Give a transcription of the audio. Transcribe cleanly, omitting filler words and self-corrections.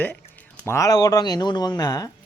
மாலை ஓடுறவங்க என்ன பண்ணுவாங்கன்னா,